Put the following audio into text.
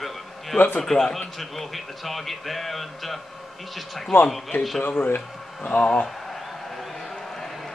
Work for crack. 100 will hit the target there, and he's just taking Come on, keeper, over here. Oh.